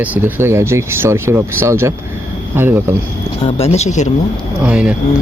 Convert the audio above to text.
Videosu da gelecek. Sonraki Roblox'u alacağım. Hadi bakalım. Ha, ben de çekerim lan. Aynen.